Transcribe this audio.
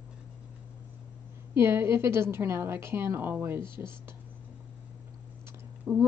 Yeah, if it doesn't turn out, I can always just